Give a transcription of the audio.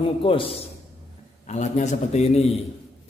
Mengukus. Alatnya seperti ini.